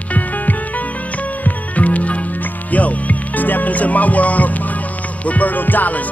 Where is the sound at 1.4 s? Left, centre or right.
Left.